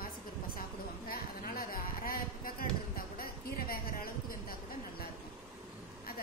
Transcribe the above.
பாசிப்பருப்பை சாப்பிடுவாங்க. அதனால் அது அரை வேக்காடு இருந்தால் கூட, கீரை வேகிற அளவுக்கு வெந்தால் கூட நல்லாயிருக்கும். அதை.